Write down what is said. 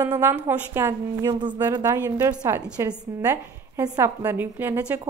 Kazanılan hoş geldin yıldızları da 24 saat içerisinde hesaplara yüklenecek.